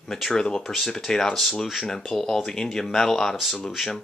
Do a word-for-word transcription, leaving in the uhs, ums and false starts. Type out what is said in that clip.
material that will precipitate out of solution and pull all the indium metal out of solution.